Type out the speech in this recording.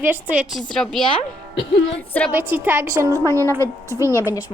Wiesz, co ja ci zrobię? Zrobię ci tak, że normalnie nawet drzwi nie będziesz.